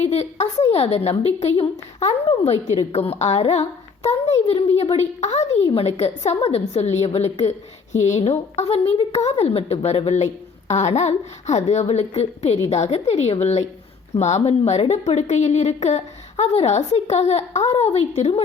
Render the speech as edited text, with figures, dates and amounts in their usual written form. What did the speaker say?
மீது அசையாத நம்பிக்கையும் அன்பும் வைத்திருக்கும் ஆரா தந்தை விரும்பியபடி ஆதியை மணக்க சம்மதம் சொல்லியவளுக்கு ஏனோ அவன் மீது காதல் மட்டும் வரவில்லை. ஆனால் அது அவளுக்கு பெரிதாக தெரியவில்லை. மாமன் மரணப்படுக்கையில் இருக்க அவர் ஆசைக்காக ஆராவை திருமணம்